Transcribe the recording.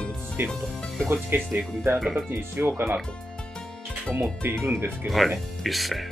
移していくと。で、こっち消していくみたいな形にしようかなと思っているんですけどね。はい、いいっすね。